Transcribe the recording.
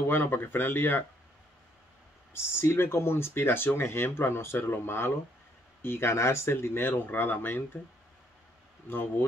Bueno, porque al final del día sirven como inspiración, ejemplo a no hacer lo malo y ganarse el dinero honradamente. No.